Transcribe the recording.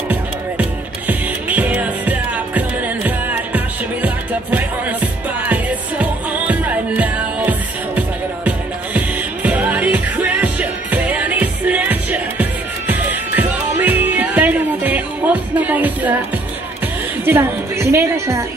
Already. Can't stop coming in hot. I should be locked up right on the spot. It's so on right now. So fucking on right now. Party crasher, panty snatcher. Call me 1回の表、ホークスの攻撃は1番指名打者。